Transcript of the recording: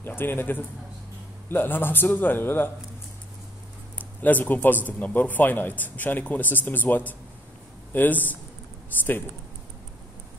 يعطيني negative؟ لا، لأنه absolute value. لا لا، لازم يكون positive number finite مشان يكون ال system is what؟ Is stable.